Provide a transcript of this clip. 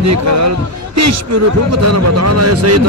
Kararı hiçbir hukuku tanımadı. Anayasayı.